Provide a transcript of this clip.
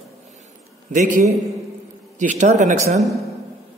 देखिए, star connection.